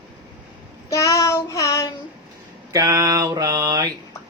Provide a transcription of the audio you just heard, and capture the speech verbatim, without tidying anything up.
เก้าพัน เก้าร้อย